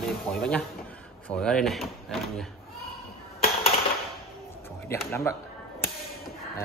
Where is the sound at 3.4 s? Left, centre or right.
Left.